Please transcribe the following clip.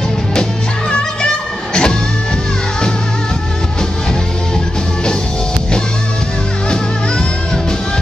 Higher.